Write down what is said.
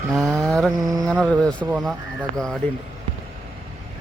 നേരെ ഇങ്ങനെ റിവേഴ്സ് പോകുന്ന അവിടെ ഗാഡിയുണ്ട്.